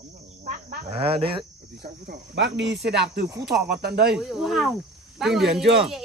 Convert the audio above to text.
À, đi. Bác đi xe đạp từ Phú Thọ vào tận đây. Wow. Kinh điển chưa?